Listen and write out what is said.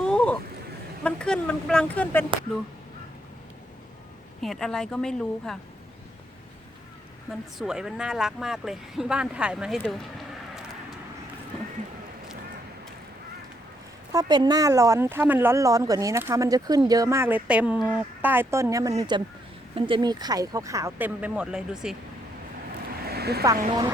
มันขึ้นมันกำลังขึ้นเป็นดู เห็ดอะไรก็ไม่รู้ค่ะ มันสวยมันน่ารักมากเลย บ้านถ่ายมาให้ดู ถ้าเป็นหน้าร้อนถ้ามันร้อนๆกว่านี้นะคะ มันจะขึ้นเยอะมากเลยเต็มใต้ต้นเนี้ยมันจะมีไข่ขาวๆเต็มไปหมดเลยดูสิ ดูฝั่งโน้น